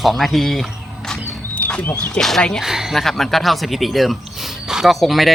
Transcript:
2 นาที 16 17 อะไรเงี้ยนะครับ มันก็เท่าสถิติเดิม ก็คงไม่ได้